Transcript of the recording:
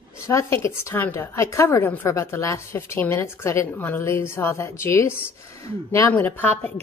So I think it's time to, I covered them for about the last 15 minutes because I didn't want to lose all that juice. Now I'm going to pop it.